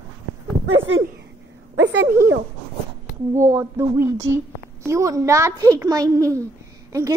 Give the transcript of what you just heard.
Listen here, Waluigi. You will not take my name. And guess